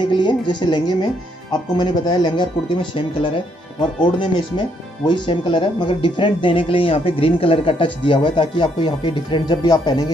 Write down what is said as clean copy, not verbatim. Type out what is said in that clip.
के लिए जैसे लहंगे में आपको मैंने बताया लहंगा और कुर्ती में सेम कलर है और ओढ़ने में इसमें वही सेम कलर है, मगर डिफरेंट देने के लिए यहाँ पे ग्रीन कलर का टच दिया हुआ है, ताकि आपको यहाँ पे डिफरेंट जब भी आप पहनेंगे।